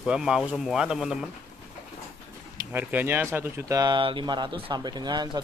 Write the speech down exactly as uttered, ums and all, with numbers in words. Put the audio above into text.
Gua mau semua teman-teman. Harganya satu juta lima ratus sampai dengan.